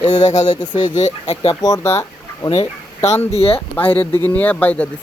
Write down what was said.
এই যে দেখা যাইতেছে যে একটা পর্দা উনি টান দিয়ে বাইরের দিকে নিয়ে বাইদা দিচ্ছে।